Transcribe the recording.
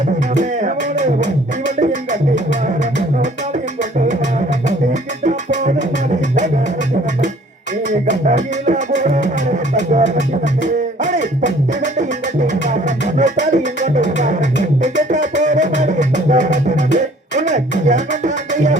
ரத்தினமே. வட்டி வண்டியும் கட்டி வாரம் முன்னோத்தாலையும் கொண்டு வாரம் கட்டிக்கிட்டா போதும் அடி தங்கரத்தினமே. நீ கட்டகில போதும் அடி தங்கரத்தினமே. அடி பட்டி வண்டியும் கட்டி வாரம் முன்னோத்தாலையும் கொண்டு வாரம் கட்டிக்கிட்டா போதும் அடி தங்கரத்தினமே. உன்னை கல்யாணம் நான் செய்ய.